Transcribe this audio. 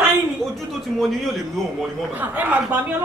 Ojú tó ti mọ ni yóò lè mú òun mọ ni mọ́. Ẹ máa gbà mí.